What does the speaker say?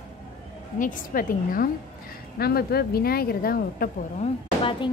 Next பார்த்திங்கன்னா நம்ம இப்போ விநாயகர் தான் ஒட்ட போகிறோம். பார்த்திங்கன்னா.